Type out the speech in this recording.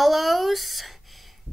Follows.